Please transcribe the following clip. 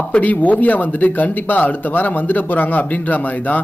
அப்படி ஓவியா வந்துட்டு கண்டிப்பா அடுத்த வாரம் வந்துட போறாங்க அப்படின்ற மாதிரி தான்.